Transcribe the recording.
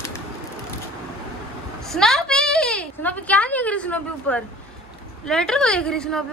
स्नोपी, स्नोपी क्या देख रही? स्नोपी ऊपर लेटर को देख रही स्नोपी।